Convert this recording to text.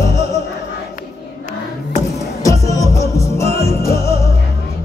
Kasya.